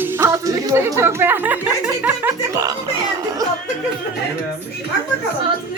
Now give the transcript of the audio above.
Altındaki şeyi çok beğendim. Gerçekten bir tek onu beğendim tatlı kız. Bak bakalım.